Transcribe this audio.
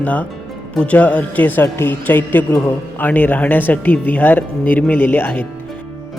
पूजा अर्चेसाठी चैत्यगृह आणि राहण्यासाठी विहार निर्मिलेले आहेत.